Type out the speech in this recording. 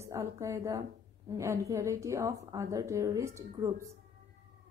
Al-Qaeda and variety of other terrorist groups.